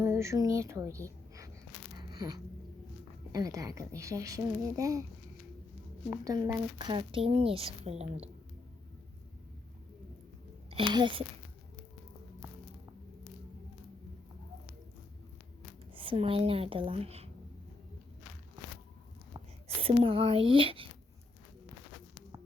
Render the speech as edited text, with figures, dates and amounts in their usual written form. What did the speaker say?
Yürüyüşüm niye toy değil? Heh. Evet arkadaşlar, şimdi de buradan ben karakterimi niye sıfırlamadım? Evet. Smile nerede lan? Smile.